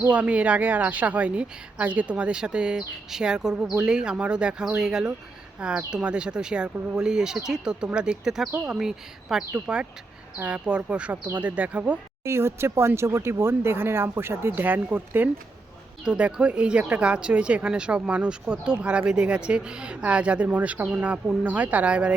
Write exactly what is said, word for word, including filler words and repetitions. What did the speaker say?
আমি এর আগে আর আসা হয়নি, আজকে তোমাদের সাথে শেয়ার করব বলেই আমারও দেখা হয়ে গেল, আর তোমাদের সাথেও শেয়ার করব বলেই এসেছি। তো তোমরা দেখতে থাকো, আমি part two part পরপর সব তোমাদের দেখাবো। এই হচ্ছে পঞ্চবটী বন, যেখানে রামপ্রসাদী ধ্যান করতেন। তো দেখো এই যে একটা গাছ রয়েছে, এখানে সব মানুষ কত ভাড়া বেঁধে গেছে, যাদের মনস্কামনা পূর্ণ হয় তারা এবারে।